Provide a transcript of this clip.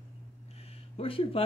Where's your